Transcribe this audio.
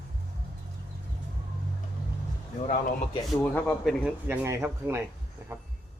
เดี๋ยวเราลองมาแกะดูครับว่าเป็นยังไงครับข้างในนะครับ